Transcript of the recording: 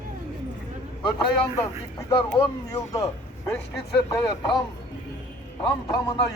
Öte yandan iktidar 10 yılda Beşli Çete'ye tam tamına.